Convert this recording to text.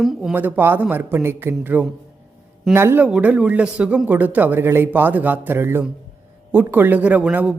உமது பாதம் அர்ப்பணிக்கின்றோம். நல்ல உடல் உள்ள சுகம் கொடுத்து அவர்களை பாதுகாத்தருளும். உட்கொள்ளுகிற உணவு.